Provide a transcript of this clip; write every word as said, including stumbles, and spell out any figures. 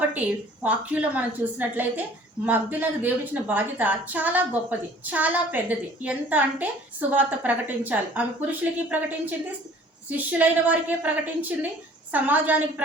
కాబట్టి వాక్యంలో మనం చూసినట్లయితే మగ్దలేనకు దేవుడిచ్చిన బాధ్యత చాలా గొప్పది, చాలా పెద్దది. ఎంత అంటే సువార్త ప్రకటించాలి. ఆమె పురుషులకి ప్రకటించింది, శిష్యులైన వారికే ప్రకటించింది, సమాజానికి.